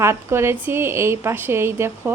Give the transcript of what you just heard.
ভাত করেছি, এই পাশে এই দেখো।